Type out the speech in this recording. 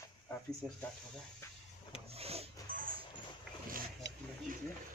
आप ही से स्टार्ट होगा। कीजिए।